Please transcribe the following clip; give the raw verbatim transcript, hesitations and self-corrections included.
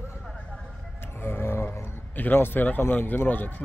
Ekran ostidagi raqamlarimizga murojaat.